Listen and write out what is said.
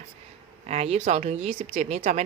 22ถึง27 นี้จะไม่